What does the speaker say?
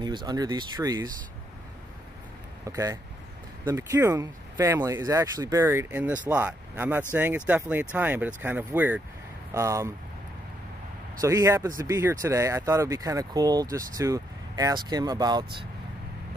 He was under these trees. Okay. The McCune family is actually buried in this lot. I'm not saying it's definitely a tie-in, but it's kind of weird. So he happens to be here today. I thought it would be kind of cool just to ask him about